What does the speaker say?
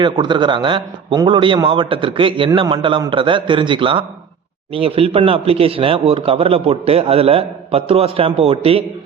கொடுத்துருக்குறாங்க. உங்களுடைய மாவட்டத்திற்கு என்ன மண்டலம்ன்றதை தெரிஞ்சுக்கலாம். நீங்கள் ஃபில் பண்ண அப்ளிகேஷனை ஒரு கவரில் போட்டு அதில் 10 ரூபா ஸ்டாம்பை ஒட்டி.